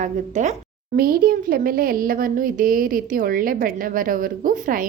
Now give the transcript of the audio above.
ಆಗುತ್ತೆ. ಮೀಡಿಯಂ ಫ್ಲೇಮಲ್ಲೇ ಎಲ್ಲವನ್ನು ಇದೇ ರೀತಿ ಒಳ್ಳೆ ಬಣ್ಣ ಬರೋವರೆಗೂ ಫ್ರೈ.